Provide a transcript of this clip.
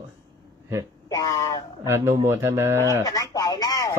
เจ้า อนุโมทนา ก๋ำลังใจ๋เน่อ ข